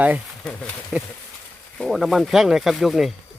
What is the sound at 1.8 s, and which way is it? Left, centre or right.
Speech, centre.